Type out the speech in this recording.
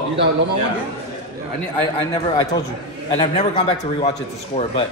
You thought Loma won? Yeah. I told you, and I've never gone back to rewatch it to score it, but.